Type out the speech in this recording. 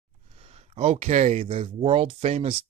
Okay, the world-famous